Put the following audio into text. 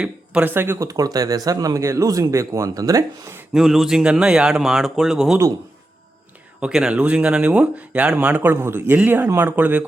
ಪ್ರೆಸ್ಸಾಗಿ ಕೂತ್ಕೊಳ್ತಾ ಇದೆ ಸರ್, ನಮಗೆ ಲೂಸಿಂಗ್ ಬೇಕು ಅಂತಂದರೆ ನೀವು ಲೂಸಿಂಗನ್ನು ಆ್ಯಡ್ ಮಾಡಿಕೊಳ್ಳಬಹುದು, ಓಕೆನಾ? ಲೂಸಿಂಗನ್ನು ನೀವು ಆ್ಯಡ್ ಮಾಡ್ಕೊಳ್ಬಹುದು. ಎಲ್ಲಿ ಆ್ಯಡ್ ಮಾಡ್ಕೊಳ್ಬೇಕು?